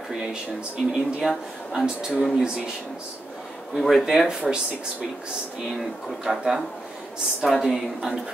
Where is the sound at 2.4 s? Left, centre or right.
Centre.